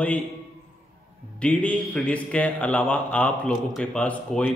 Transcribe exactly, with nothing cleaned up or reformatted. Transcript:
DD free dish के अलावा आप लोगों के पास कोई।